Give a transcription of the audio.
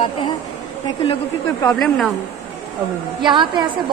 आते हैं ताकि लोगों की कोई प्रॉब्लम ना हो। यहाँ पे ऐसे।